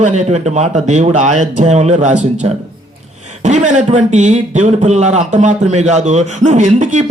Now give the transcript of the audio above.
అనేటువంటి మాట దేవుడు ఆ అధ్యాయంలో రాసించాడు. ప్రియమైనటువంటి దేవుని పిల్లలారా, అంత మాత్రమే కాదు, నువ్వు ఎందుకు ఈ